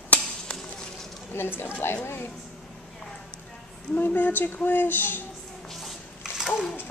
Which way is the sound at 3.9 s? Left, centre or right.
Left.